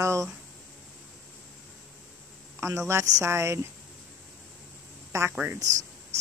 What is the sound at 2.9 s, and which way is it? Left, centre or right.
Speech, right.